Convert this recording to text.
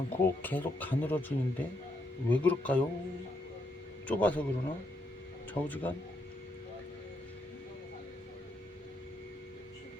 않고 계속 가늘어지는데 왜 그럴까요? 좁아서 그러나? 좌우지간.